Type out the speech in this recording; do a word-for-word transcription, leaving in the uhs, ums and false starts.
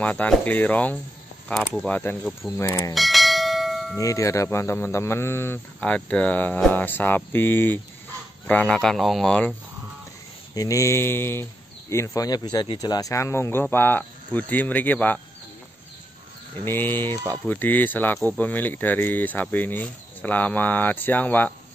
Kecamatan Klirong, Kabupaten Kebumen. Ini di hadapan teman-teman ada sapi peranakan ongol. Ini infonya bisa dijelaskan, monggo Pak Budi mriki Pak. Ini Pak Budi selaku pemilik dari sapi ini. Selamat siang Pak.